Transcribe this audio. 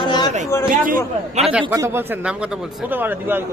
আচ্ছা, কত বলছেন? দাম কত বলছেন? কত?